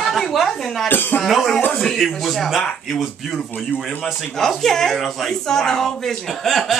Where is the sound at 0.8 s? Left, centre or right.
Left.